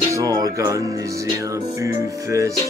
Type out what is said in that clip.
Ils ont organisé un buffet.